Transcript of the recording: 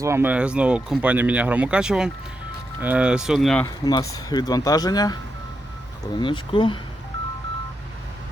З вами знову компанія Мініагро Мукачево. Сьогодні у нас відвантаження. Хвилиночку.